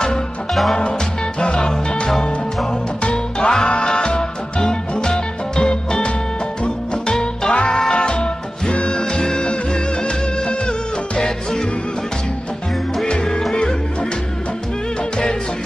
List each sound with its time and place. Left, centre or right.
1.4 s music: left
11.1 s music: centre
13.1 s music: left